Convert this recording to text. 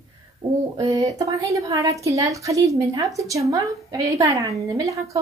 وطبعا هاي البهارات كلها القليل منها بتتجمع عبارة عن ملعقة.